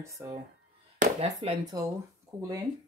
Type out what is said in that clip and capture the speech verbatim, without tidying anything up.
So that's lentil cooling.